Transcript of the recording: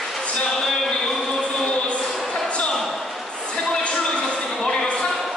자, 오늘 우리 오른 선수 3타점 세 번의 출루 있었으니까 머리로.